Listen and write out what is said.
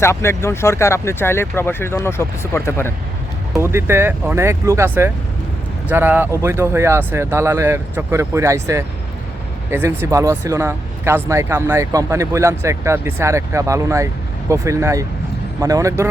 আপনি একজন সরকার, আপনি চাইলে প্রবাসীর জন্য সব কিছু করতে পারেন। সৌদিতে অনেক লোক আছে যারা অবৈধ হয়ে আছে, দালালের চক্করে পড়ে আইছে, এজেন্সি ভালো আসছিল না, কাজ নাই কাম নাই, কোম্পানি বইলামছে একটা দিছে আর একটা, ভালো নাই, কফিল নাই, মানে অনেক ধরনের।